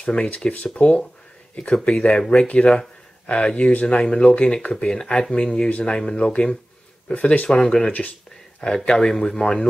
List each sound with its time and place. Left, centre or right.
0.0 s speech: left
4.9 s speech: left
5.7 s speech: left
5.9 s speech: left